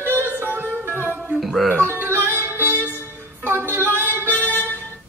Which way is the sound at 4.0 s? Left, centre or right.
Right.